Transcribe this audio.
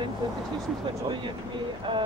The petitions for joining me.